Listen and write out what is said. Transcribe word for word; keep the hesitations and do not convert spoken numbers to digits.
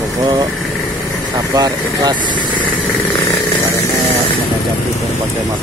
Coba sabar, ikhlas, karena menghadapi berbagai masalah.